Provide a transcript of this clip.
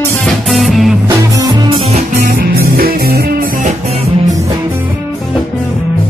(no speech)